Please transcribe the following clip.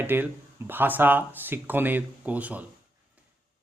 Title ভাষা শিক্ষণের কৌশল।